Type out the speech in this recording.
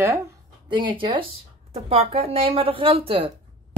Dingetjes te pakken. Nee, maar de grote.